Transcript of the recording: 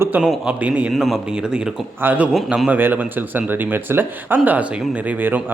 உடுத்தணும் அப்படின்னு எண்ணம் அப்படிங்கிறது இருக்கும். அதுவும் நம்ம வேலவன் சில்க்ஸ் அண்ட் ரெடிமேட்ஸில் அந்த ஆசையும் நிறைவேறும்.